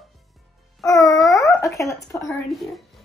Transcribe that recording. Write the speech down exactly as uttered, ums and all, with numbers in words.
Oh, okay, let's put her in here.